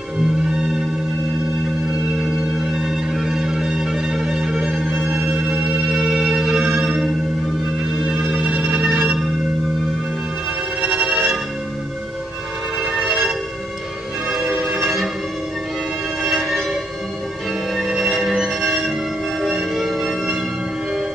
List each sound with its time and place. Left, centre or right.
2.6 s music: centre
5.3 s music: right
8.3 s music: centre
8.8 s music: centre
10.8 s music: centre
12.9 s a sound: centre
14.8 s music: centre
16.3 s a sound: centre
17.7 s music: centre